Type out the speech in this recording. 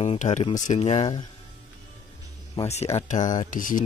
Dari mesinnya masih ada di sini.